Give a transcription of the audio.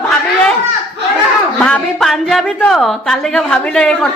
ভাবি পাঞ্জাবি তো, তার লেগে ভাবিলে।